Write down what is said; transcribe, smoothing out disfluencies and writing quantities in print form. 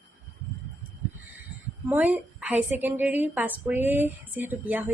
মই হাই secondary pass কৰিয়েই যিহেতু বিয়া হৈ।